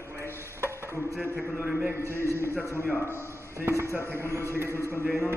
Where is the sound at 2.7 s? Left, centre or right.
Left.